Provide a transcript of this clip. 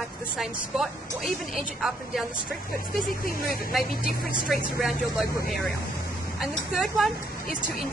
To the same spot, or even edge it up and down the street, but physically move it, maybe different streets around your local area. And the third one is to